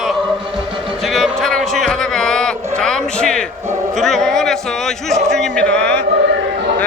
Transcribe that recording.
지금 차량 시위하다가 잠시 두류공원에서 휴식 중입니다.